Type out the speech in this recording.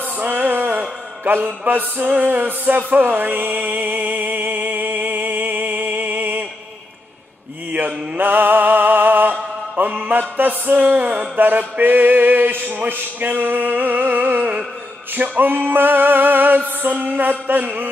قلبس صفٲیی۔ یِیَن نا اُمتس درپیش مشکل، چھِ اُمت سُنتن۔